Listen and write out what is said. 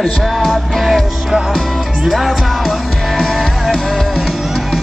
Agnieszka zdradzała mnie.